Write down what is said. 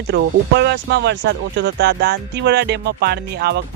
મિત્રો, ઉપરવાસમાં વરસાદ ઓછો થતા દાંતીવાડા ડેમમાં પાણીની આવક.